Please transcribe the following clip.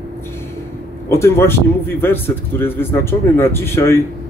O tym właśnie mówi werset, który jest wyznaczony na dzisiaj.